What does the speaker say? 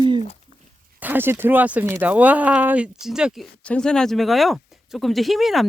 다시 들어왔습니다. 와, 진짜 정선 아줌마가요. 조금 이제 힘이 납니다.